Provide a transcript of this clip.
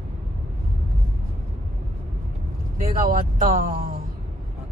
내가 왔다.